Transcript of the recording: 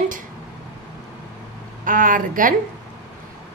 Argon.